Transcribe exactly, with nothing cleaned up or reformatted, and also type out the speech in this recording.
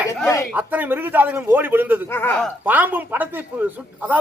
அத்தனை மிருக ஜாதகம் ஓடி விழுந்தது. பாம்பும் படத்தை பு- சுட்- அதாவது.